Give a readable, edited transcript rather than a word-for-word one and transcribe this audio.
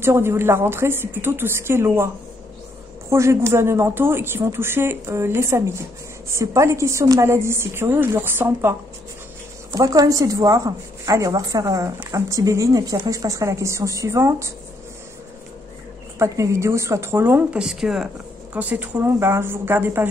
Au niveau de la rentrée, c'est plutôt tout ce qui est loi, projets gouvernementaux et qui vont toucher les familles. C'est pas les questions de maladie, c'est curieux, je le ressens pas. On va quand même essayer de voir. Allez, on va refaire un petit Belline et puis après je passerai à la question suivante. Faut pas que mes vidéos soient trop longues parce que quand c'est trop long, ben, je vous regardez pas.